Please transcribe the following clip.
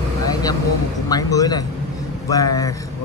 Đấy, anh em mua một cỗ máy mới này về.